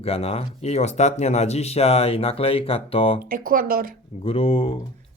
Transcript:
Ghana. I ostatnia na dzisiaj naklejka to Ekwador.